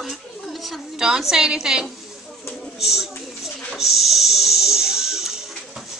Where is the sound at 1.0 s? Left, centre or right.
Centre.